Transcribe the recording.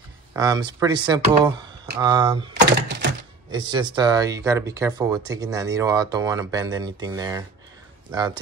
It's pretty simple. It's just you got to be careful with taking that needle out. Don't want to bend anything there.